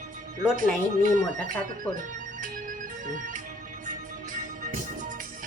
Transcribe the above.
รสไหนมีหมดนะคะทุกคน